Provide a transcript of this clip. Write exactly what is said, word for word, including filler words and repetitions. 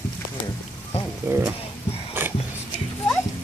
Where? Oh. There.